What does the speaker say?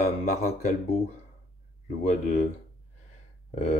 Maracaibo, je vois de.